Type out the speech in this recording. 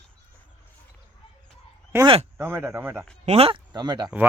હું હે? ટમેટા, ટમેટા. હું હે? ટમેટા.